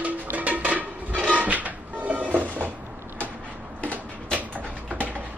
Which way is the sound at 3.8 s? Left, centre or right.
Left.